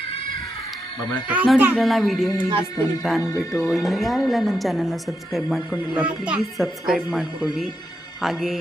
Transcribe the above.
ನೋಡಿದ್ರಲ್ಲ ವಿಡಿಯೋ ಹೇಗಿತ್ತು ಅಂತ ಅಂದ್ಬಿಟ್ಟು. ಇನ್ನು ಯಾರೆಲ್ಲ ನನ್ನ ಚಾನಲ್ನ ಸಬ್ಸ್ಕ್ರೈಬ್ ಮಾಡ್ಕೊಂಡಿಲ್ಲ, ಪ್ಲೀಸ್ ಸಬ್ಸ್ಕ್ರೈಬ್ ಮಾಡ್ಕೊಳ್ಳಿ. ಹಾಗೆ.